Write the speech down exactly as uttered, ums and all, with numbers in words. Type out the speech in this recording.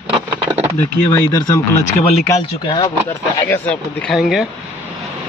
देखिए भाई इधर से हम क्लच केबल निकाल चुके हैं, अब उधर से आगे से आपको दिखाएंगे।